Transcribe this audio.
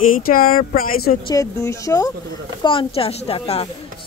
এইটার প্রাইস হচ্ছে 250 টাকা।